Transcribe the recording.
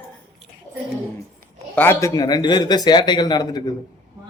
பார்த்துக்குங்க, ரெண்டு பேரும் தான் சேட்டைகள் நடந்துட்டு இருக்குது.